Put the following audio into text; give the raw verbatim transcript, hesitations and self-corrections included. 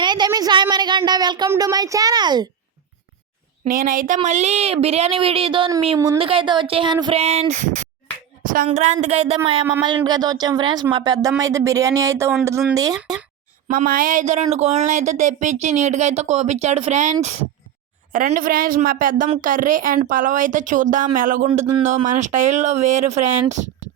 నేనైతే మీ Sai Manikanta, welcome to my channel. నేనైతే మళ్ళీ బిర్యానీ వీడియోతో మీ ముందుకైతే వచ్చేసాను ఫ్రెండ్స్. సంక్రాంతికి అయితే మా అమ్మమ్మ ఇంటికి అయితే వచ్చాం ఫ్రెండ్స్. మా పెద్దమ్మ అయితే బిర్యానీ అయితే వండుతుంది. మా మాయ అయితే రెండు కోళ్ళను అయితే తెప్పించి నీట్గా అయితే కోపించాడు ఫ్రెండ్స్. రండి ఫ్రెండ్స్, మా పెద్దమ్మ కర్రీ అండ్ పలావ్ అయితే చూద్దాం ఎలాగుంటుందో. మన స్టైల్లో వేరు ఫ్రెండ్స్.